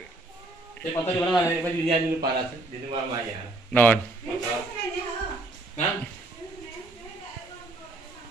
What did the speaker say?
Saya foto di mana mana di dunia dulu panas di rumah maya. Non. Motor. Nah.